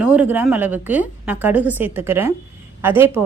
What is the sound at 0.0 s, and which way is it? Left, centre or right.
A woman's voice, centre.